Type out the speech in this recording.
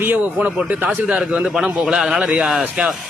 PAO போனை போட்டு தாசில்தாருக்கு வந்து பணம் போகல, அதனால.